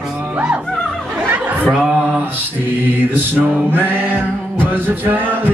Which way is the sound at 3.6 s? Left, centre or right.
Right.